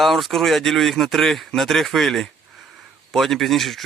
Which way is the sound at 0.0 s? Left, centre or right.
Centre.